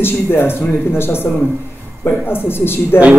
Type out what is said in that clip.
Și ideea, să nu depinde această lume. Păi asta este și ideea.